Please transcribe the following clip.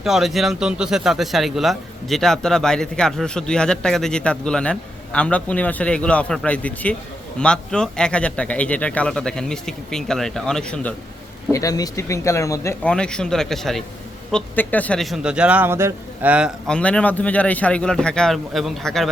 একটা অরিজিনাল তন্তুসের তাঁতের শাড়িগুলা, যেটা আপনারা বাইরে থেকে 1800 2000 টাকা দিয়ে যে তাঁতগুলো নেন, আমরা পূর্ণিমা শাড়ি এগুলো অফার প্রাইস দিচ্ছি মাত্র 1000 টাকা। এই যে এটার কালারটা দেখেন, মিষ্টি পিঙ্ক কালার, এটা অনেক সুন্দর। এটা মিষ্টি পিঙ্ক কালারের মধ্যে অনেক সুন্দর একটা শাড়ি। প্রত্যেকটা শাড়ি সুন্দর। যারা আমাদের অনলাইনের মাধ্যমে যারা এই শাড়িগুলো ঢাকা এবং ঢাকার